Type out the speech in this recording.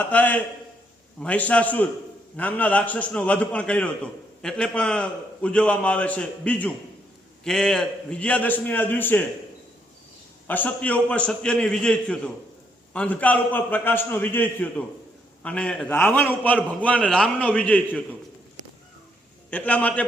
માતાએ મહિષાસુર નામના રાક્ષસનો વધ પણ કર્યો હતો, એટલે પણ ઉજવવામાં આવે છે. બીજું કે વિજયાદશમીના દિવસે અસત્ય ઉપર સત્યની વિજય થયો હતો, અંધકાર ઉપર પ્રકાશનો વિજય થયો હતો અને રાવણ ઉપર ભગવાન રામનો વિજય થયો હતો, એટલા માટે.